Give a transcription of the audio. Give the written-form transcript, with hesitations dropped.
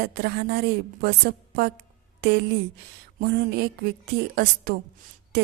राहणारे बसप्पा तेली म्हणून एक व्यक्ती असतो.